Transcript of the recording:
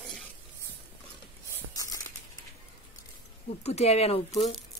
உப்பு தேவையான உப்பு.